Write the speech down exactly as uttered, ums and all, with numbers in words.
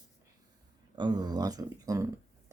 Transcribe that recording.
어휴, 아주 이건.